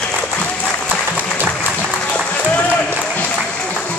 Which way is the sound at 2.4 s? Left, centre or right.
Left.